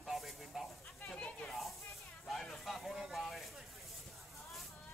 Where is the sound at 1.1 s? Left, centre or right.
Centre.